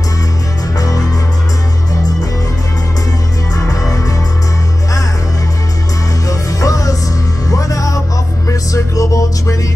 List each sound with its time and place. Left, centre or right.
0.7 s music: left
3.5 s music: left
6.2 s music: left